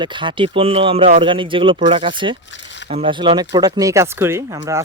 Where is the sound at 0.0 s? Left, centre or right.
Centre.